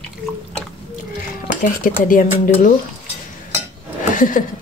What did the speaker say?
Oke, kita diamin dulu.